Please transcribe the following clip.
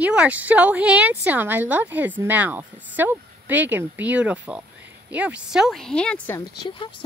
You are so handsome. I love his mouth. It's so big and beautiful. You're so handsome, but you have some.